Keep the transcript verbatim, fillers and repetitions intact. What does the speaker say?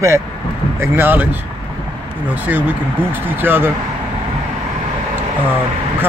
Respect, acknowledge, you know, see if we can boost each other. Um,